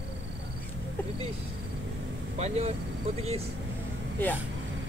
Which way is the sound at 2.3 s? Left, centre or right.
Right.